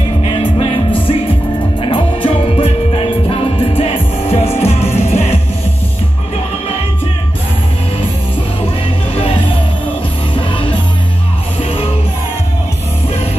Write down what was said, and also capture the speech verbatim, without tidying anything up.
And plant the seed and hold your breath and count to ten. Just count to ten. I'm gonna make it. So ring the bell. I know it all too well.